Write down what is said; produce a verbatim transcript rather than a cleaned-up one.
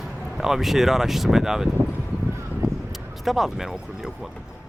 Ama bir şeyleri araştırmaya devam edin. Kitap aldım yani, okurum diye okumadım.